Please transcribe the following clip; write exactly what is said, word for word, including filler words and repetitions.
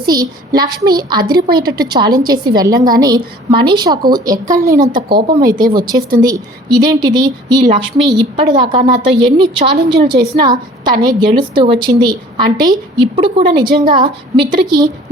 Lakshmi అదిరిపోయేటట్టు challenge చేసి వెళ్ళంగానే మనీషాకు ఎక్కలేనంత కోపం అయితే వచ్చేస్తుంది. ఇదేంటిది, ఈ లక్ష్మి ఇప్పటిదాకా నాతో ఎన్ని ఛాలెంజ్లు చేసినా తనే గెలుస్తూ వచ్చింది. అంటే ఇప్పుడు కూడా నిజంగా మిత్రకి.